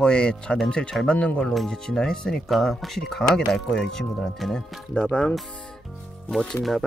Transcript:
거에 다 냄새를 잘 맡는 걸로 이제 진화했으니까 확실히 강하게 날 거예요, 이 친구들한테는. 나방스, 멋진 나방.